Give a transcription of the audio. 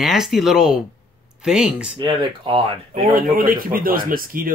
Nasty little things. Yeah, they're odd. Or they could be those mosquito.